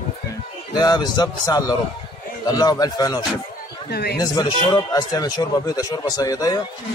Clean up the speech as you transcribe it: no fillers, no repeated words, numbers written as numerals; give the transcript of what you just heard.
ده بالظبط ساعة الا ربع، طلعه بألف هنا وشفا. تمام. بالنسبة للشرب، عايز تعمل شوربة بيضاء، شوربة صياديه.